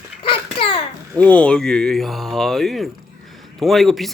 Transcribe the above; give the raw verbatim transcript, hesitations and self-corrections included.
파타. 오, 여기. 야, 이 동아 이거 비싸.